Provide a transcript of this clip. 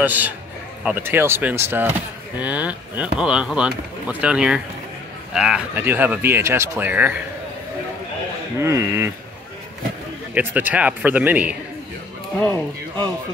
All the TaleSpin stuff. Yeah, hold on, hold on. What's down here? Ah, I do have a VHS player. It's the tap for the Mini. Oh, for